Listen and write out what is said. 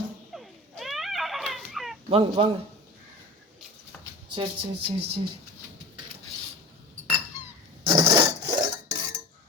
வாங்க வாங்க. சரி சரி சரி சரி.